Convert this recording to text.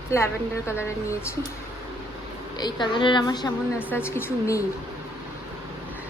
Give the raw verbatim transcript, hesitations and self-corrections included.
Lavender কালারের নিয়েছি। এই কালারের আমার সেমন ন্যাসাজ কিছু নেই।